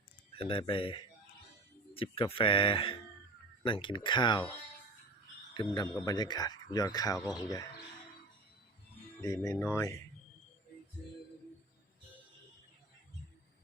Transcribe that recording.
ได้ไป จิบกาแฟ นั่งกินข้าว ดื่มด่ำกับบรรยากาศกับยอดข้าวก็คงจะ ดีไม่น้อย